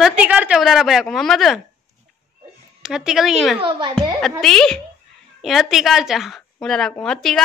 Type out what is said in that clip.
ہتھی کر چا ادھر بھیا کوں محمد۔ ہتھی کر میں۔ ہتھی؟ اے ہتھی کر چا۔ ادھر کوں ہتھی کر۔